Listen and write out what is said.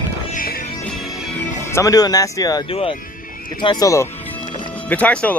So I'm gonna do a nasty, do a guitar solo. Guitar solo.